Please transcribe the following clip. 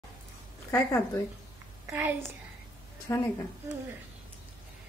काय खातोय? छान आहे का?